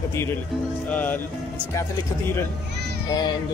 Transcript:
Cathedral. It's a Catholic cathedral, and